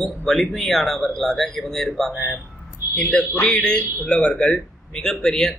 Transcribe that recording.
வலிமையானவர்களாக இவங்க இருப்பாங்க. இந்த குறியீடு உள்ளவர்கள் மிகப்பெரிய